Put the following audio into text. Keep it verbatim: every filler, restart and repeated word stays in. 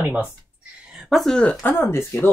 ります。まず、あなんですけど、